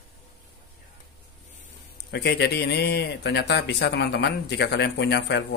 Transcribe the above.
Oke, jadi ini ternyata bisa teman-teman jika kalian punya file.